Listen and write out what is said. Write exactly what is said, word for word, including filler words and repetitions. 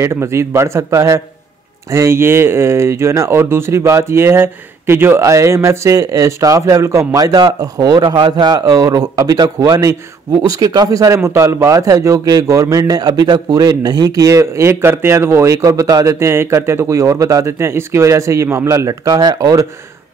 Rate मज़ीद बढ़ सकता है ये जो है ना। और दूसरी बात ये है कि जो I am F से स्टाफ लेवल का मुआहिदा हो रहा था और अभी तक हुआ नहीं, वो उसके काफ़ी सारे मुतालबात है जो कि गवर्नमेंट ने अभी तक पूरे नहीं किए। एक करते हैं तो वो एक और बता देते हैं, एक करते हैं तो कोई और बता देते हैं। इसकी वजह से ये मामला लटका है और।